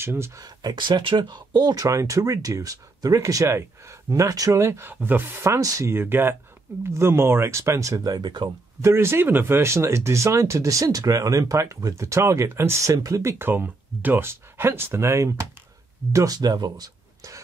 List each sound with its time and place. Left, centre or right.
0.0 s speech: right
0.4 s speech: right
1.9 s speech: right
4.6 s speech: right
5.6 s speech: right
5.9 s speech: right
8.8 s speech: right
12.8 s speech: right
13.4 s speech: right
16.3 s speech: right